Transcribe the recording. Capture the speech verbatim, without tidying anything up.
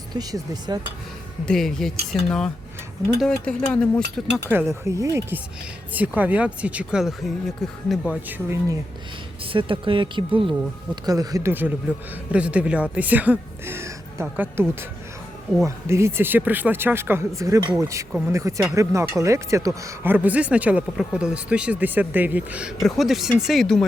сто шістдесят дев'ять ціна. Ну, давайте глянемо ось тут на келихи. Є якісь цікаві акції чи келихи, яких не бачили? Ні. Все таке, як і було. От келихи дуже люблю роздивлятися. Так, а тут. О, дивіться, ще прийшла чашка з грибочком. У них оця грибна колекція, то гарбузи спочатку поприходили сто шістдесят дев'ять. Приходиш в Сінсей і думаєш,